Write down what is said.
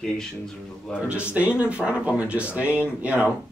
Or letters. And just staying in front of them and just staying, you know.